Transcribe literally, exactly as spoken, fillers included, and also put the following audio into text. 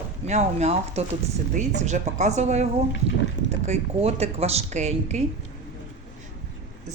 Мяу-мяу, хто тут сидить, вже показувала його. Такий котик важкенький.